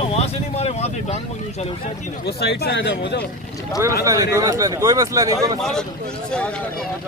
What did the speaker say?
वहाँ से नहीं मारे, वहाँ से टांग में उछाले, उस साइड से आ जाओ, कोई मसला नहीं, कोई मसला नहीं, कोई मसला नहीं, कोई मसला नहीं।